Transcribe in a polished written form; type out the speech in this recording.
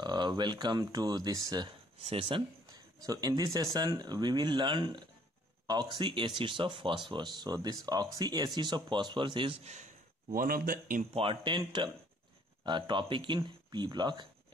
Welcome to this session. So in this session we will learn oxyacids of phosphorus. So this oxyacids of phosphorus is one of the important topic in P block.